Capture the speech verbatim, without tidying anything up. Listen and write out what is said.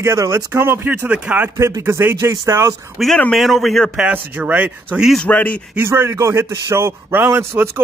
Together. Let's come up here to the cockpit because A J Styles, we got a man over here, a passenger, right? So he's ready. He's ready to go hit the show. Rollins, let's go.